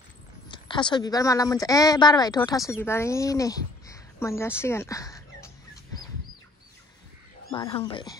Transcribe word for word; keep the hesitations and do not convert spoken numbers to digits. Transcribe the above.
थास' बिबार माला मोनजा? ए बारबायथ' थास' बिबार, नै मोनजासिगोन, बारहांबाय।